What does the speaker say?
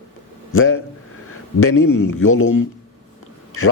Ve benim yolum.